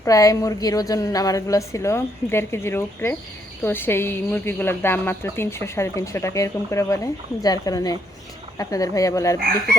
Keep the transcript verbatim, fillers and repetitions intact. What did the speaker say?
প্রায় মুরগির ওজন আমারগুলো ছিল দেড় কেজির উপরে, তো সেই মুরগিগুলোর দাম মাত্র তিনশো সাড়ে তিনশো টাকা এরকম করে বলে, যার কারণে আপনাদের ভাইয়া বলে আর বিক্রি।